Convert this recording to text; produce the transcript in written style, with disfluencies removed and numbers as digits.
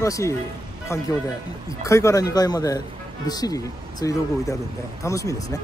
新しい環境で1階から2階までびっしり釣り道具置いてあるんで楽しみですね。